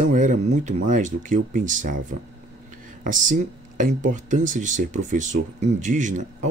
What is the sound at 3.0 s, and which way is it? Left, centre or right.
Speech, right.